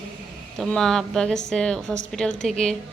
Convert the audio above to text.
তো মা আব্বা গেছে হসপিটাল থেকে।